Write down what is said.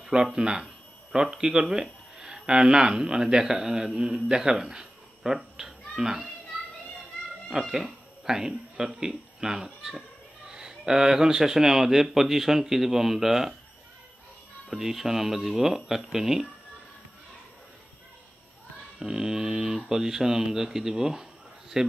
Plot নান। Plot কী করবে? নান মানে দেখাবে না, প্লট নান। ওকে ফাইন, প্লট কি নান হচ্ছে। এখন সেশনে আমাদের পজিশন কী দিব আমরা? পজিশন আমরা দিব, কাট করে নিই। পজিশন আমরা কি দিব? সেভ।